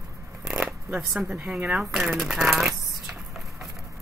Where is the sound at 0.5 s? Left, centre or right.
Right.